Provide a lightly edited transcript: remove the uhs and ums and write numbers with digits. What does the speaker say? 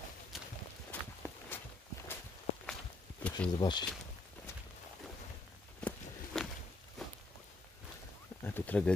Proszę zobaczyć. A tu tragedia.